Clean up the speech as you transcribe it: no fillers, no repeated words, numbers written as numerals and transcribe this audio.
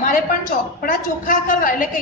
તમારે પણ ચોપડા ચોખ્ખા કરવા એટલે કે.